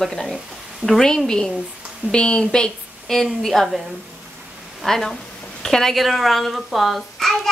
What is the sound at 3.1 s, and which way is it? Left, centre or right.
Speech, centre.